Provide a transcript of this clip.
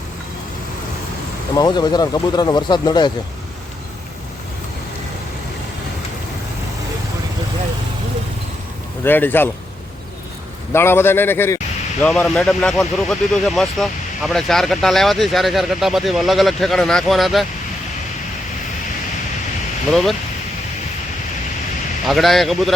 એમાં શું છે, બિચારા કબૂતરાનો વરસાદ નડે છે. રેડી, ચાલો. દાણા બધા નહીં ખેરી. જો અમારા મેડમ નાખવાનું શરૂ કરી દીધું છે મસ્ત. આપણે ચાર કટ્ટા લેવાથી ચારે ચાર કટ્ટામાંથી અલગ અલગ ઠેકાણે નાખવાના હતા, બરોબર? આગળ અહીંયા કબૂતરા.